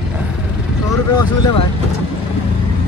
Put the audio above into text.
100 रुपये वसूल है भाई।